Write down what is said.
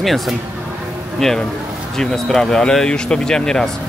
Mięsem. Nie wiem, dziwne sprawy, ale już to widziałem nieraz.